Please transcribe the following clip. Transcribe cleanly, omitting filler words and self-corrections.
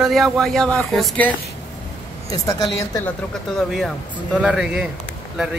De agua allá abajo. Es que está caliente la troca todavía. Sí. Entonces la regué.